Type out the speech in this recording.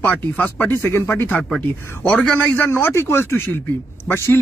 Party, first party, second party, third party. Organiser not equals to শিল্পী, বা শিল্পী।